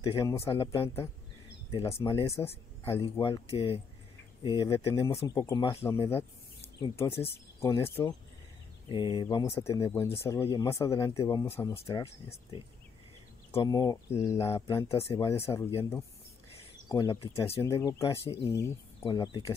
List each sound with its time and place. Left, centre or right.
0.0 s speech: centre